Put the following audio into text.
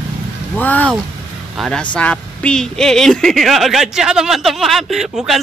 Wow, ada sapi. Ini gajah teman-teman, bukan.